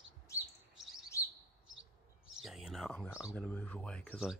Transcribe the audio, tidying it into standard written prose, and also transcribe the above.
Yeah, you know, I'm going to move away because I.